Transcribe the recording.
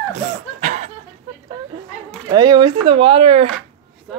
Hey, you wasted the water.